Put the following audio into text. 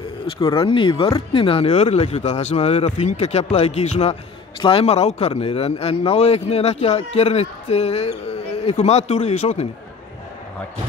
Sko rönni í vörninni þannig í öðrum leikhluta þar sem að þeir eru að þvinga Keflavík í svona slæmar ákvarðanir en náðu einhvern veginn ekki að gera neitt einhver mat úr því í sókninni. Það.